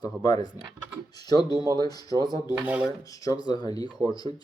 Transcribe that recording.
Березня. Що думали, що задумали, що взагалі хочуть.